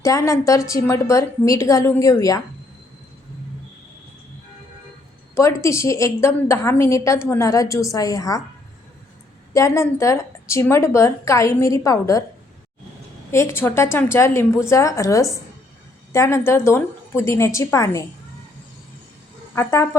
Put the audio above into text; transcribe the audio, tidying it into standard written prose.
त्यानंतर चिमटभर मीठ घालून घेऊया. पटदिशी एकदम 10 मिनिटात होणारा ज्यूस आहे हा. त्यानंतर चिमटभर काळी मिरी पावडर, एक छोटा चमचा लिंबूचा रस, त्यानंतर 2 पुदिन्याची पाने. आता आपण.